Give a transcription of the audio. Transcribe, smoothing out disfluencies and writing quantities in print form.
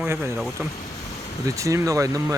해변이라고 좀 어디 진입로가 있는 모양.